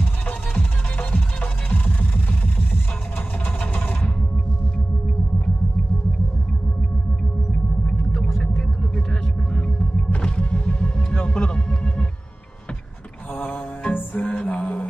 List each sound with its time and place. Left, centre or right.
0.0 s music: left
7.8 s a sound: left
8.4 s rumble: centre
13.3 s mantra: left